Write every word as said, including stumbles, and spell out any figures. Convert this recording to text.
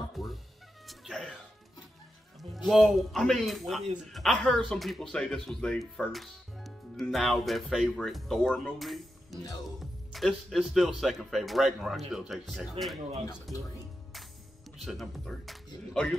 Real. Yeah. Well, I mean, What is it? I heard some people say this was their first, now their favorite Thor movie. No. It's it's still second favorite. Ragnarok Yeah. still takes the cake. Number Ragnarok's good. three. You said number three. Oh, you